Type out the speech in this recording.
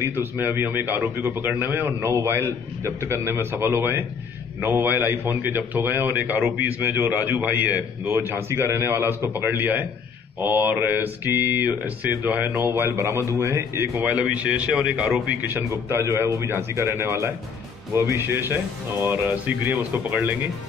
तो उसमें अभी हम एक आरोपी को पकड़ने में और 9 मोबाइल जब्त करने में सफल हो गए हैं। 9 मोबाइल आईफोन के जब्त हो गए हैं और एक आरोपी इसमें जो राजू भाई है वो झांसी का रहने वाला, उसको पकड़ लिया है और इससे जो है 9 मोबाइल बरामद हुए हैं। एक मोबाइल अभी शेष है और एक आरोपी किशन गुप्ता जो है वो भी झांसी का रहने वाला है, वो अभी शेष है और शीघ्र ही हम उसको पकड़ लेंगे।